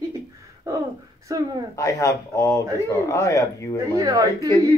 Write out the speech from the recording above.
Oh, so I have all guitar. I have you in my. Yeah, I do.